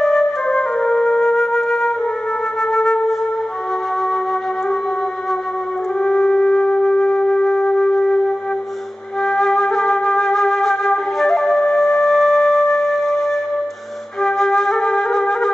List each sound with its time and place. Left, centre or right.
0.0 s flute: centre
5.9 s music: centre
9.2 s flute: centre
14.2 s flute: centre